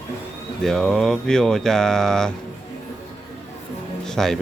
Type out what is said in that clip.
เดี๋ยวพี่โอจะ ใส่